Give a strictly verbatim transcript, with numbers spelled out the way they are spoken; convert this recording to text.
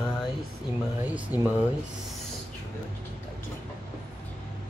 Mais e mais e mais. Deixa eu ver onde que tá aqui.